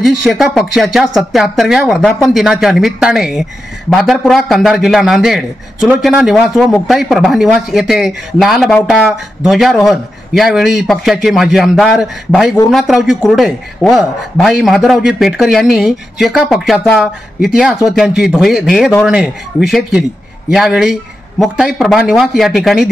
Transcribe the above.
शेका पक्षाच्या 77व्या वर्धापन दिनाच्या निमित्ताने बहादरपुरा, कंधार, जिल्हा नांदेड, सुलोचना निवास व मुक्ताई प्रभा निवास येथे लाल बावटा ध्वजारोहण. यावेळी पक्षाचे माजी आमदार भाई गुरुनाथरावजी कुर्डे व भाई महादेवरावजी पेटकर यांनी शेका पक्षाचा इतिहास व त्यांची ध्येय धोरणे विशेष केली. यावेळी मुक्ताई प्रभा निवास या ठिकाणी.